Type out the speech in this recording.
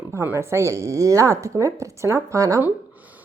ரொம்ப மனசாக எல்லாத்துக்குமே பிரச்சனை பணம்.